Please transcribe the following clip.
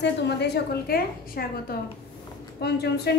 তোমাদের সকলকে স্বাগত। পঞ্চম শ্রেণী।